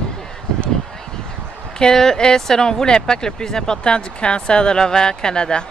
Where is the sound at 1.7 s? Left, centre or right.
Centre.